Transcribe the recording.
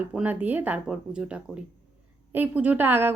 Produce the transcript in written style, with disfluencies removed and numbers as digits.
আলপনা দিয়ে তারপর পুজোটা করি। এই পুজোটা আগা।